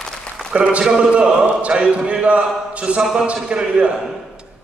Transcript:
그럼 지금부터 자유통일과 주사파 척결을 위한